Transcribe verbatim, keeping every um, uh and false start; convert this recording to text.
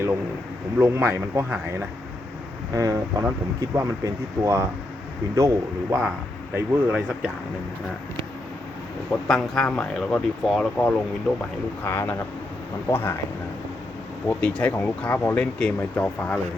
ลงผมลงใหม่มันก็หายนะ เออตอนนั้นผมคิดว่ามันเป็นที่ตัว Windows หรือว่า driver อะไรสักอย่างหนึ่งนะ ผมก็ตั้งค่าใหม่แล้วก็ default แล้วก็ลง Windows ใหม่ให้ลูกค้านะครับ มันก็หายนะ ปกติใช้ของลูกค้าพอเล่นเกมไปจอฟ้าเลย